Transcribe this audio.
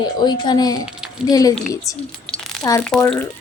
ওইখানে ঢেলে দিয়েছি। তারপর।